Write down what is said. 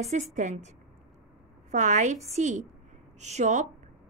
Assistant. 5C. Shop.